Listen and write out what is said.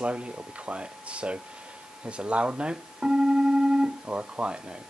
Slowly, it'll be quiet. So here's a loud note or a quiet note.